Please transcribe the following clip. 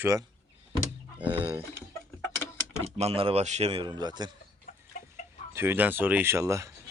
Şu an. İdmanlara başlayamıyorum zaten. Tüyden sonra inşallah.